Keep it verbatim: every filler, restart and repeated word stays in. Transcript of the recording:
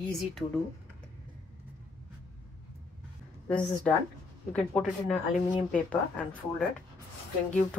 Easy to do. This is done. You can put it in an aluminium paper and fold it. You can give to